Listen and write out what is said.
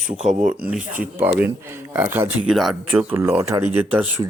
সুখবর নিশ্চিত পাবেন। একাধিক রাজ্য লটারি জেতার সুযোগ।